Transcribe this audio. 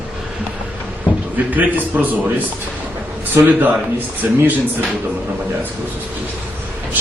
Тобто відкритість, прозорість, солідарність — це між інститутами громадянського суспільства.